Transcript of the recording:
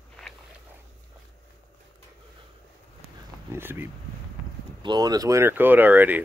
Needs to be blowing his winter coat already.